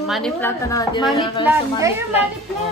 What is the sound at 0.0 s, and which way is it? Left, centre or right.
A woman's voice, centre.